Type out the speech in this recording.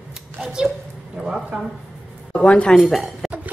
Thank you. You're welcome. One tiny bit.